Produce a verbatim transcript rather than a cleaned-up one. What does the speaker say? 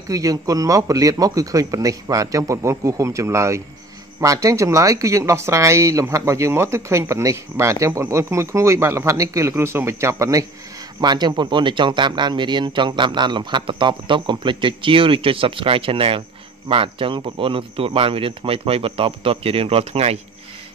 គឺយើងគុណមកពលាតមកគឺឃើញប៉ុណ្នេះបាទអញ្ចឹងបងប្អូនគូហុំចម្លើយបាទអញ្ចឹងចម្លើយគឺយើងដោះស្រាយលំហាត់របស់យើងមកទៅឃើញប៉ុណ្នេះបាទអញ្ចឹងបងប្អូនក្មួយក្មួយបាទលំហាត់នេះគឺលោកគ្រូសូមបញ្ចប់ប៉ុណ្នេះបាទអញ្ចឹងបងប្អូនដែលចង់តាមដានមេរៀនចង់តាមដានលំហាត់បន្តបន្ទាប់កុំភ្លេចចុចជាវឬចុច Subscribe Channel បាទអញ្ចឹងបងប្អូននឹងទទួលបានមេរៀនថ្មីៗបន្តបន្ទាប់ជារៀងរាល់ថ្ងៃ។